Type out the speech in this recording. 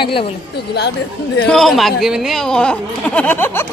ମାଗିଲା ବୋଲେ। ହଁ, ମାଗିବିନି ଆଉ।